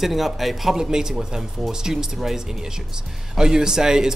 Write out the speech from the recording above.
Setting up a public meeting with him for students to raise any issues. OUSA is